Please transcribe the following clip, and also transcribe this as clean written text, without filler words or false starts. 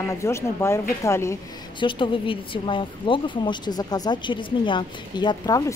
Надежный байер в Италии. Все, что вы видите в моих влогах, вы можете заказать через меня. И я отправлю.